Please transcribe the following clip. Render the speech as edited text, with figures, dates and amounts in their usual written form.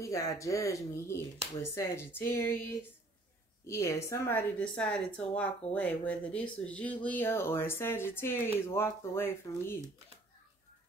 We got judgment here with Sagittarius. Yeah, somebody decided to walk away. Whether this was you, Leo, or a Sagittarius walked away from you.